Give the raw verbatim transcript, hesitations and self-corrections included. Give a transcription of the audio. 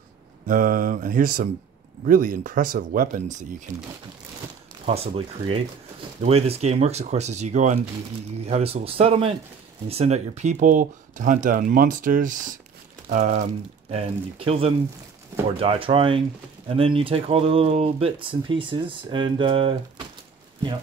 Uh, and here's some really impressive weapons that you can possibly create. The way this game works, of course, is you go on, you, you have this little settlement, and you send out your people to hunt down monsters, um, and you kill them or die trying, and then you take all the little bits and pieces and, uh, you know,